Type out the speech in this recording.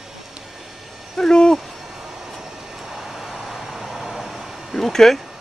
Hello. You okay?